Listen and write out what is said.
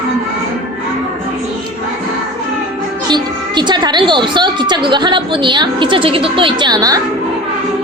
기차 다른 거 없어? 기차 그거 하나뿐이야? 기차 저기도 또 있지 않아?